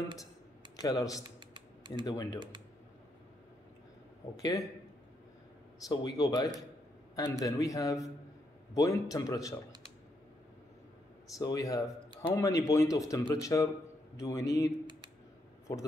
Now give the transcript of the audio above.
Colors in the window. Okay, so we go back and then we have point temperature. So we have how many point of temperature do we need for the